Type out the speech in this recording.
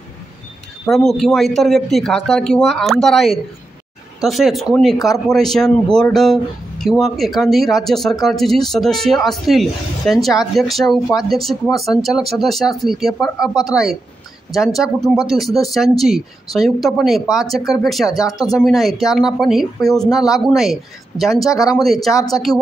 प्रमुख किंवा इतर व्यक्ती खासदार किंवा आमदार आहेत. तसेच कोणी कॉर्पोरेशन, बोर्ड किंवा एखादी राज्य सरकारचे जी सदस्य असतील, त्यांचे अध्यक्ष, उपाध्यक्ष किंवा संचालक सदस्य असतील ते पण अपात्र आहेत. ज्यांच्या कुटुंबातील सदस्यांची संयुक्तपणे 5 एकरपेक्षा जास्त जमीन आहे त्यांना पण ही योजना लागू नाही. ज्यांच्या घरामध्ये 4 चाकी.